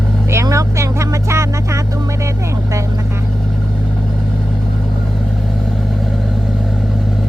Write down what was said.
เสียงนกเสียงธรรมชาตินะคะ ตุ้มไม่ได้แต่งเติมนะคะ